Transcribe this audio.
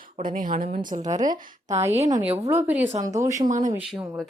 உடனே ஹனுமன் சொல்கிறாரு, தாயே, நான் எவ்வளோ பெரிய சந்தோஷமான விஷயம் உங்களுக்கு.